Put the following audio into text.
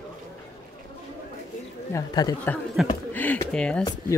야, 다 됐다. Yes.